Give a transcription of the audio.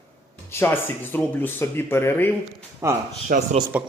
Часик зроблю собі перерыв. А, зараз розпакую.